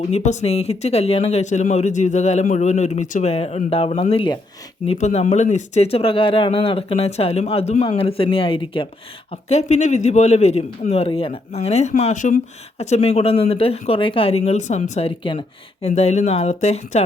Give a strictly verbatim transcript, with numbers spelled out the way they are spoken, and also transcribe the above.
ഇനിയിപ്പോൾ സ്നേഹിച്ച് കല്യാണം കഴിച്ചാലും അവർ ജീവിതകാലം മുഴുവൻ ഒരുമിച്ച് വേ ഉണ്ടാവണമെന്നില്ല. ഇനിയിപ്പോൾ നമ്മൾ നിശ്ചയിച്ച പ്രകാരമാണ് നടക്കണമെന്ന് വെച്ചാലും അതും അങ്ങനെ തന്നെ ആയിരിക്കാം. ഒക്കെ പിന്നെ വിധി പോലെ വരും എന്ന് പറയുകയാണ്. അങ്ങനെ മാഷും അച്ഛമ്മയും കൂടെ നിന്നിട്ട് കുറേ കാര്യങ്ങൾ സംസാരിക്കുകയാണ്. എന്തായാലും നാളത്തെ.